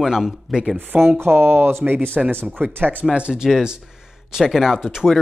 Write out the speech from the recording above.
When I'm making phone calls, maybe sending some quick text messages, checking out the Twitter.